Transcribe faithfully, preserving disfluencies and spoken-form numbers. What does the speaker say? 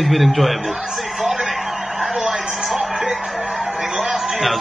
Been enjoyable. Darcy Fogarty, Adelaide's top pick in last year's.